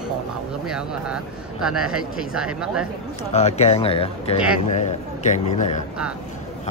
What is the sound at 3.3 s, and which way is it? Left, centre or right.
Speech, left.